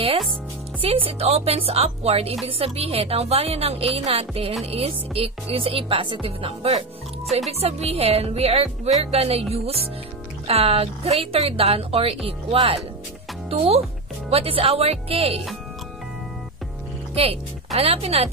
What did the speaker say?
Is, since it opens upward, ibig sabihin, ang value ng A natin is a positive number. So, ibig sabihin, we're gonna use greater than or equal to, what is our K? Okay, hanapin natin.